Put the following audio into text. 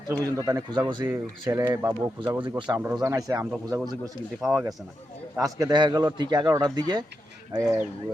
পর্যন্ত তাই খোঁজাখুঁজি, ছেলে বা বউ খোঁজাখুঁজি করছে, আমরাও জানাইছে, আমরা খোঁজাখুঁজি করছি, কিন্তু পাওয়া গেছে না। আজকে দেখা গেল ঠিক 11টার দিকে।